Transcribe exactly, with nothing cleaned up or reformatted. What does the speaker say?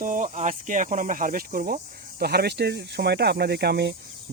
তো আজকে এখন আমরা হারভেস্ট করব। তো হারভেস্টের সময়টা আপনাদেরকে আমি।